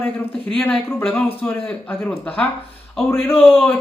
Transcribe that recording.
ಆಗಿರುವಂಥ ಹಿರಿಯ ನಾಯಕರು, ಬೆಳಗಾವಿ ಉಸ್ತುವಾರಿ ಆಗಿರುವಂತಹ ಅವರು ಏನೋ.